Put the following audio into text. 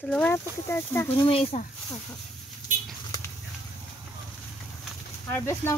Tulungan po kita sa. Kunin mo yung isa. Harvest ng